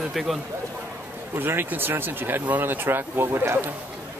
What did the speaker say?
The big one. Was there any concern since you hadn't run on the track, what would happen?